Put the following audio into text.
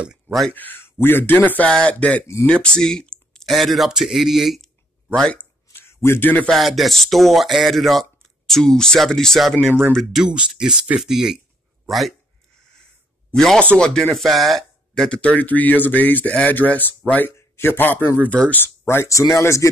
Right? We identified that Nipsey added up to 88, right? We identified that store added up to 77 and when reduced is 58, right? We also identified that the 33 years of age, the address, right? Hip hop in reverse, right? So now let's get